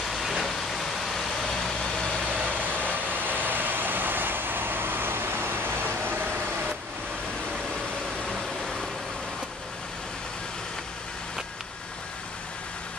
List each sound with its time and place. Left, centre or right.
0.1 s vehicle: centre
2.4 s vehicle: right
8.3 s vehicle: centre